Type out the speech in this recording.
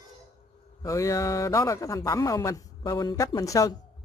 Rồi đó là cái thành phẩm mà mình và mình cách mình sơn.